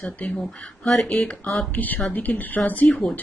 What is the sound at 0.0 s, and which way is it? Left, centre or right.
Speech, left.